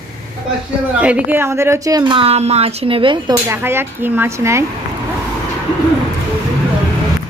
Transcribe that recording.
এদিকে আমাদের হচ্ছে মা মাছ নেবে, তো দেখা যাক কি মাছ নেয়।